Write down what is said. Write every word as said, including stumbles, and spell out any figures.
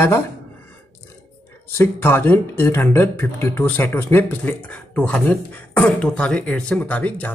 ज़्यादा six thousand eight hundred fifty two set उसने पिछले two hundred two thousand eight से मुताबिक ज़्यादा।